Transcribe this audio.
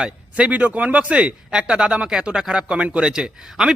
সেই video comment বক্সে একটা দাদা আমাকে এতটা খারাপ কমেন্ট করেছে। আমি।